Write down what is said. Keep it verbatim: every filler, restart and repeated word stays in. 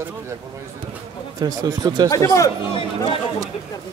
Trebuie să scoți asta.